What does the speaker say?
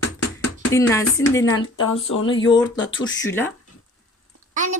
Dinlensin. Dinlendikten sonra yoğurtla, turşuyla. Anne.